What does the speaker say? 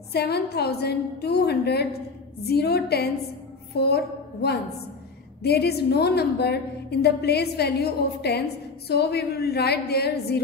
7200, 0 tens, 4 ones. There is no number in the place value of tens, so we will write there 0.